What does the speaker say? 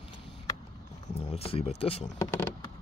Now let's see about this one.